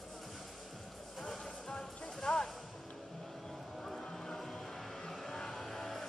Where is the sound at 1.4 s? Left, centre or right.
Centre.